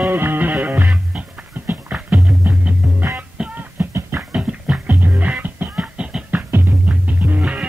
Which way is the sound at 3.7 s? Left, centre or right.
Right.